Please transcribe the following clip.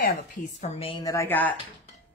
I have a piece from Maine that I got.